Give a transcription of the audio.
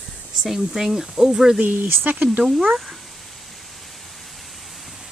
Same thing over the second door.